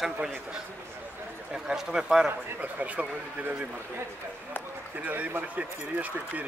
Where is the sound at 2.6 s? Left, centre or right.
Right.